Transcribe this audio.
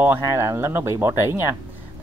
hay là nó bị bọ trĩ nha.